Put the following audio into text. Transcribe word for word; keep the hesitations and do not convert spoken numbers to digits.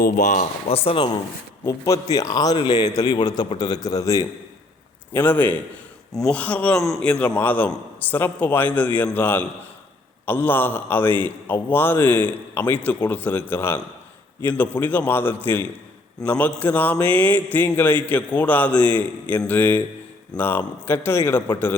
வசனம் முப்பத்தி ஆறிலே தெளிவுபடுத்தப்பட்டிருக்கிறது. எனவே முஹர்ரம் என்ற மாதம் சிறப்பு வாய்ந்தது என்றால் அல்லாஹ் அதை அவ்வாறு அமைத்து கொடுத்திருக்கிறான். இந்த புனித மாதத்தில் நமக்கு நாமே தீங்கிழைக்க கூடாது என்று நாம் கட்டளையிடப்பட்டிருக்கிறோம்.